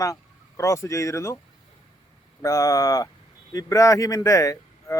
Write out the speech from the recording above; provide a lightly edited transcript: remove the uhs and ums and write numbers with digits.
Cross ചെയ്തിരുന്നു. ഇബ്രാഹിമിന്റെ